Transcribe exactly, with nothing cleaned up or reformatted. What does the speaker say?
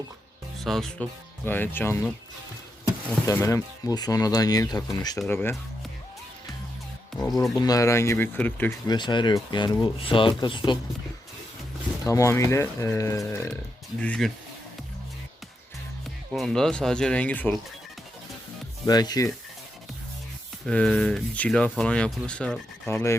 Sağ stop gayet canlı. Muhtemelen bu sonradan yeni takılmıştı arabaya. Ama bunda herhangi bir kırık dökük vesaire yok. Yani bu sağ arka stop tamamıyla ee, düzgün. Bunun da sadece rengi soluk. Belki e, cila falan yapılırsa parlayabilir.